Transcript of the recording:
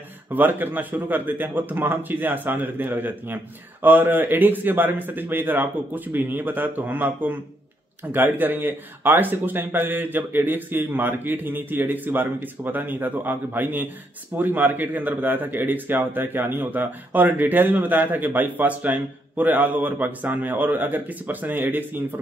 Work करना शुरू कर देते हैं, वो तमाम चीजें आसान लगने लग जाती हैं। और एडीएक्स के बारे में सतीश भाई अगर आपको कुछ भी नहीं पता तो हम आपको गाइड करेंगे। आज से कुछ टाइम पहले जब एडीएक्स की मार्केट ही नहीं थी, एडीएक्स के बारे में किसी को पता नहीं था, तो आपके भाई ने पूरी मार्केट के अंदर बताया था कि एडीएक्स क्या होता है क्या नहीं होता, और डिटेल में बताया था कि भाई फर्स्ट टाइम पूरे ऑल ओवर पाकिस्तान में, और अगर किसी पर्सन ने एडीएक्स की।